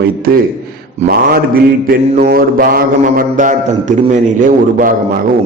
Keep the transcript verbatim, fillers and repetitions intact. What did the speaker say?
வைத்து மார்பில் பெண்ணோர் பாகம் அமர்ந்தார். தன் திருமேனியிலே ஒரு பாகமாக.